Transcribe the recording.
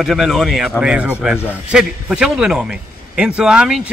Giorgia Meloni ha preso per... Esatto. Senti, facciamo due nomi. Enzo Amic